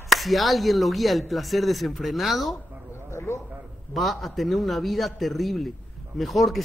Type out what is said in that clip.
Si a alguien lo guía el placer desenfrenado, va a tener una vida terrible. Mejor que